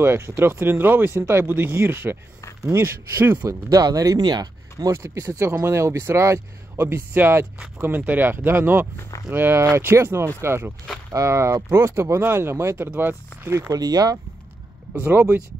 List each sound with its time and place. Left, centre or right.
0.0 s speech: right
3.8 s speech: right
4.2 s speech: right
4.9 s speech: right
13.7 s speech: right
15.0 s speech: right